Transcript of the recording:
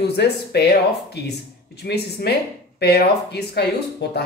Uses pair of keys, which means इसमें pair of keys का use होता।